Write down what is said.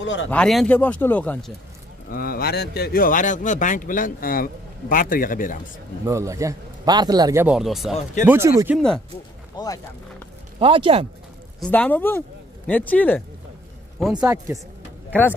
Variantga bosh to'lov qancha? Variantga yo'q, variant emas, bank bilan barterga qilib beramiz. Bo'ldi aka. Barterlarga bor do'stlar. Buchi bu kimdan? Bu akam. Ha, akam. Sizdami bu? Necha yili? 18. Kraska.